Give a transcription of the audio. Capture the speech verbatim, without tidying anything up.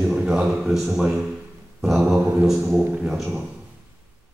Orgány, které se mají právo a povinnost k tomu vyjadřovat.